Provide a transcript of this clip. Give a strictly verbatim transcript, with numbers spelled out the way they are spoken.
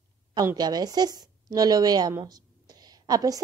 aunque a veces no lo veamos. A pesar